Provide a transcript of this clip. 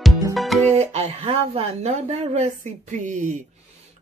Today I have another recipe.